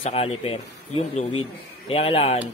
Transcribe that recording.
Sa caliper yung fluid. Kaya kailangan